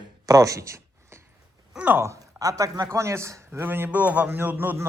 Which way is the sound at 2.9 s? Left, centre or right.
Right.